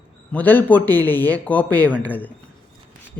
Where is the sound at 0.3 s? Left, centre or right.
Centre.